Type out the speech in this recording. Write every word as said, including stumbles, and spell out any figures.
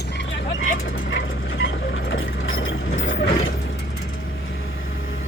เนี่ยเขาเจ็บ